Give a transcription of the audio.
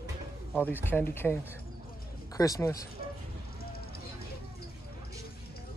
All these candy canes. Christmas.